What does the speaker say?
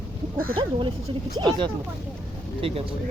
কতটা জল এসেছে দেখেছিস? আচ্ছা, ঠিক আছে।